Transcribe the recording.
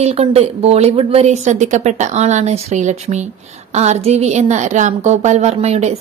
കൊണ്ട് ബോളിവുഡ് വരെ ശ്രദ്ധിക്കപ്പെട്ട ആളാണ് ശ്രീലക്ഷ്മി. RGV എന്ന രാംഗോപാൽ വർമ്മയുടെ